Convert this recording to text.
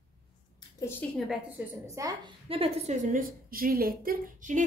Keçdik növbəti sözümüzə. Növbəti sözümüz jiletdir. Jilet.